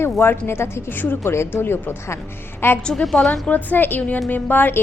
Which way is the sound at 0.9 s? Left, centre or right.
Left.